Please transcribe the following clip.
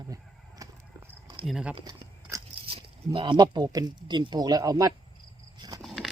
นี่นะครับ เมื่อเอามาปลูกเป็นดินปลูกแล้วเอามา